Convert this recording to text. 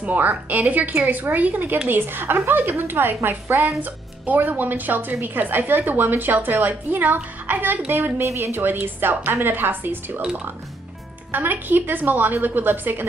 More. And if you're curious, where are you gonna give these? I'm gonna probably give them to my friends or the women's shelter, because I feel like the women's shelter, like, you know, I feel like they would maybe enjoy these, so I'm gonna pass these two along. I'm gonna keep this Milani liquid lipstick in